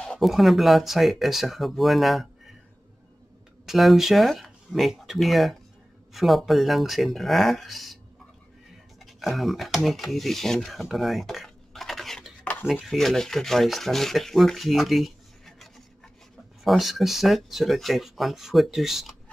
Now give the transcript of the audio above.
Volgende bladsy is 'n gewone closure met twee flappe links en regs. Ek gaan net hierdie een gebruik, net vir julle te wys. Dan het ek ook hierdie vasgesit sodat jy kan foto's.